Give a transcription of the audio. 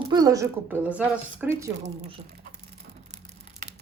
Купила вже купила. Зараз вскрити його може.